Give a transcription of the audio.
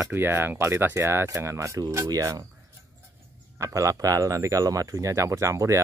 Madu yang kualitas ya, jangan madu yang abal-abal. Nanti kalau madunya campur-campur ya.